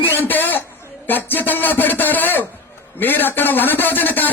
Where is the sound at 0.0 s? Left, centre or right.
Left.